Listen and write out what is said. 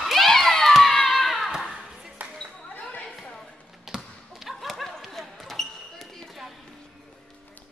Yeah! 6-4. I don't think so. 13.